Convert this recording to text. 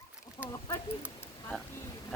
โอ้ย